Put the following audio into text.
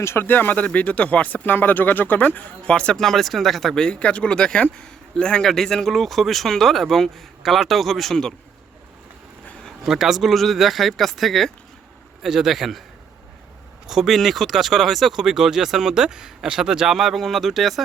Screenshot দিয়ে আমাদের ভিডিওতে হোয়াটসঅ্যাপ নাম্বারে যোগাযোগ করবেন, হোয়াটসঅ্যাপ নাম্বার স্ক্রিনে দেখা থাকবে। এই কাজগুলো দেখেন, লেহেঙ্গার ডিজাইনগুলো খুবই সুন্দর এবং কালারটাও খুবই সুন্দর। আপনার কাজগুলো যদি দেখাই কাছ থেকে, এই যে দেখেন খুবই নিখুঁত কাজ করা হয়েছে, খুবই গর্জিয়াসের মধ্যে। এর সাথে জামা এবং ওড়না দুইটাই আছে।